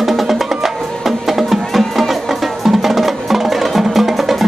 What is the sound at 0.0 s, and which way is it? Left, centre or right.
Music, centre.